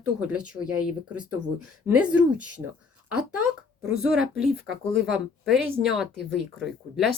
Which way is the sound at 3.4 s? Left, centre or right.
Right.